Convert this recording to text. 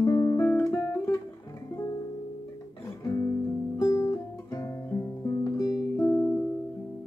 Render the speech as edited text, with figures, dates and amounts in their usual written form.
(no speech)